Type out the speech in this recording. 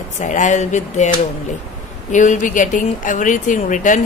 Side. I will be there only. You will be getting everything written.